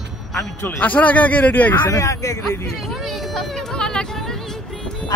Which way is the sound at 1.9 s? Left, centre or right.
Left.